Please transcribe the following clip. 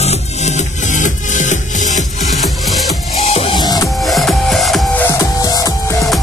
(no speech)